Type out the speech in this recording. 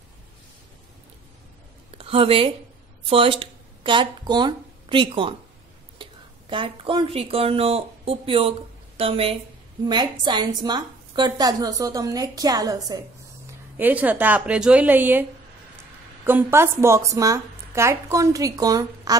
હવે ફર્સ્ટ કાટકોણ ત્રિકોણ. કાટકોણ ત્રિકોણનો ઉપયોગ તમે મેથ સાયન્સમાં કરતા જ હશો, તમને ખ્યાલ હશે. એ છતાં આપણે જોઈ લઈએ. કંપાસ બોક્સમાં કાટકોણ ત્રિકોણ.